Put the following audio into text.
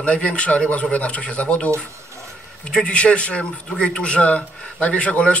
Największa ryba złowiona w czasie zawodów. W dniu dzisiejszym, w drugiej turze, największego leszcza.